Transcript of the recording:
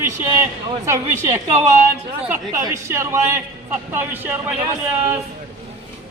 2600, 2651, 2700 रुपये, 2700 रुपये.